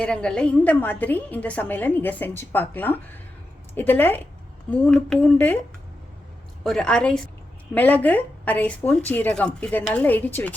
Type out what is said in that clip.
நேரங்களில் இந்த மாதிரி இந்த சமையலை நீங்கள் செஞ்சு பார்க்கலாம். இதில் 3 பூண்டு, ஒரு அரை மிளகு, அரை ஸ்பூன் சீரகம், இதை நல்லா இடித்து.